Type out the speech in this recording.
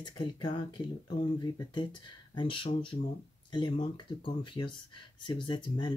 Quelqu'un qui a envie peut-être un changement, les manques de confiance, si vous êtes mal.